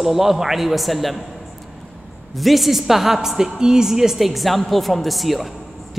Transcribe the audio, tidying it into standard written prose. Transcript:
Sallallahu Alaihi Wasallam, this is perhaps the easiest example from the seerah.